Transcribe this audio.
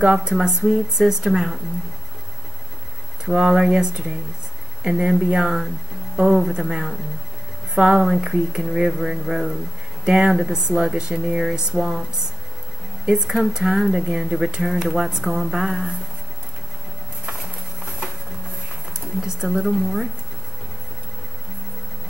Off to my sweet sister mountain, to all our yesterdays, and then beyond, over the mountain, following creek and river and road, down to the sluggish and eerie swamps. It's come time again to return to what's gone by. And just a little more.